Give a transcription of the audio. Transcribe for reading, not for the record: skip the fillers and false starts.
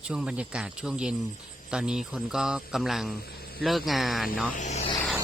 ช่วงบรรยากาศช่วงเย็นตอนนี้คนก็กำลังเลิกงานเนาะ